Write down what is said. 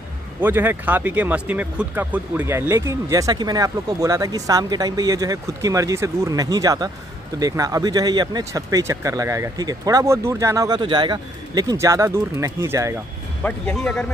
वो जो है खा पी के मस्ती में खुद का खुद उड़ गया है। लेकिन जैसा कि मैंने आप लोग को बोला था कि शाम के टाइम पे ये जो है खुद की मर्जी से दूर नहीं जाता, तो देखना अभी जो है ये अपने छत पे ही चक्कर लगाएगा, ठीक है। थोड़ा बहुत दूर जाना होगा तो जाएगा, लेकिन ज़्यादा दूर नहीं जाएगा। बट यही अगर मैं